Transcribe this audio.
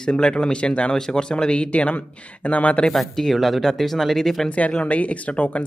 സിമ്പിളായിട്ടുള്ള മിഷൻസ് ആണ്. പക്ഷേ കുറച്ച് നമ്മൾ വെയിറ്റ് ചെയ്യണം എന്നാൽ മാത്രമേ പറ്റുകയുള്ളൂ. അതുകൊണ്ട് അത്യാവശ്യം നല്ല രീതിയിൽ ഫ്രണ്ട്സ് ആരെങ്കിലും ഉണ്ടെങ്കിൽ എക്സ്ട്രാ ടോക്കൺസ്.